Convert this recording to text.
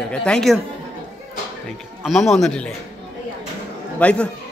Okay, thank you, thank you. അമ്മമ്മ വന്നിട്ടില്ലേ? Wife?